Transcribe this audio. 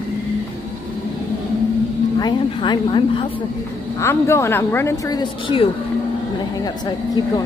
I'm huffing. I'm going. I'm running through this queue. I'm gonna hang up so I can keep going.